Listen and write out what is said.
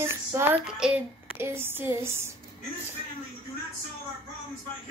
Bug is this. In this family, we do not solve our problems by